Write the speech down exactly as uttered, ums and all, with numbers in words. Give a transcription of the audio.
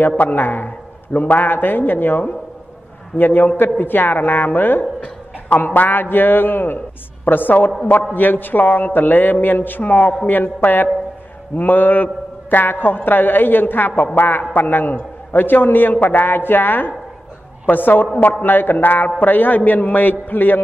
ប៉ុណ្ណាលំបាកទេញាតិញោម? ញាតិញោមគិតពិចារណាមើល អំបាលយើងប្រសូតបុត្រយើងឆ្លងទលេ មានឆ្មបមានពេទ្យមើលការខុសត្រូវអី យើងថាពិបាកប៉ុណ្ណឹងហើយ ចុះនាងបដាចាប្រសូតបុត្រនៅកណ្ដាលព្រៃ ហើយមានមេឃភ្លៀង។